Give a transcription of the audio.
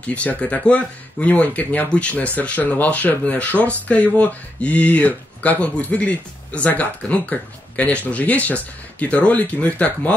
И всякое такое. У него какая-то необычная, совершенно волшебная шерстка его. И как он будет выглядеть, загадка. Ну, как, конечно, уже есть сейчас какие-то ролики, но их так мало.